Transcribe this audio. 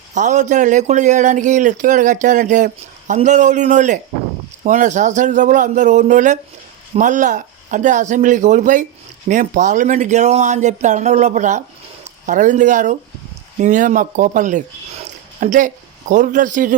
ఆలోచన లేకుండా చేయడానికి వీళ్ళు ఎత్తుగడ కట్టారంటే అందరూ ఓడినోళ్ళే. మొన్న శాసనసభలో అందరూ ఓడినోళ్ళే. మళ్ళా అంటే అసెంబ్లీకి ఓడిపోయి మేము పార్లమెంట్ గెలవమా అని చెప్పి అనడం లోపల అరవింద్ గారు మీ మీద మాకు కోపం లేదు. అంటే కోరుట్ల సీటు.